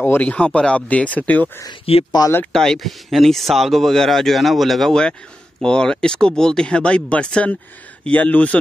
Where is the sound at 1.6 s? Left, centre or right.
Left.